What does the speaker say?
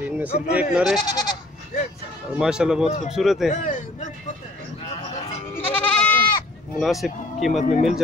इनमें सिर्फ एक नर है और माशाल्लाह बहुत खूबसूरत है, मुनासिब कीमत में मिल।